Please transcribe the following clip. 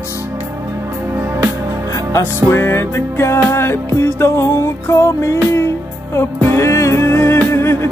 I swear to God, please don't call me a bitch.